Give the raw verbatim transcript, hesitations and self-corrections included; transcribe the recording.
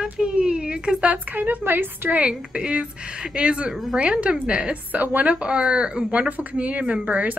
Happy, because that's kind of my strength, is is randomness. One of our wonderful community members